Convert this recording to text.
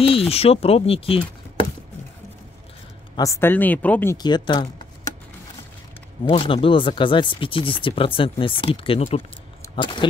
И еще пробники. Остальные пробники это можно было заказать с 50% скидкой. Ну тут